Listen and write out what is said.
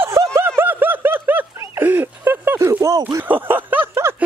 Wow!